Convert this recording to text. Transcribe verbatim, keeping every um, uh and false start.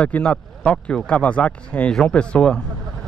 Aqui na Tóquio Kawasaki, em João Pessoa.